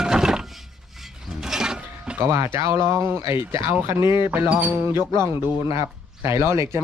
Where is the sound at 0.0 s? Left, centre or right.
Centre.